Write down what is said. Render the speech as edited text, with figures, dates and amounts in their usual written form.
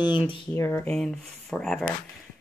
Here in forever.